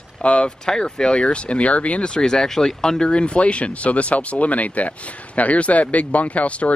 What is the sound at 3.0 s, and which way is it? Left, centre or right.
Speech, left.